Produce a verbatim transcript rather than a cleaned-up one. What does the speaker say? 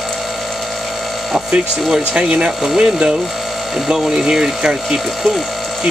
I fixed it where it's hanging out the window and blowing in here to kind of keep it cool, keep